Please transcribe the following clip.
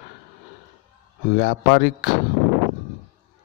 व्यापारिक।